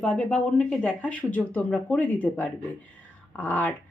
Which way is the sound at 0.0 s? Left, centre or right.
Centre.